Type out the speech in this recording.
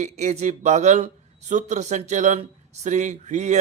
AG Bagal, सूत्रसंचालन Shri V.